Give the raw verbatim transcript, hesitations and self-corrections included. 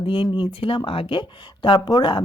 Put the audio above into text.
দিয়ে নিয়েছিলাম আগে। তারপর।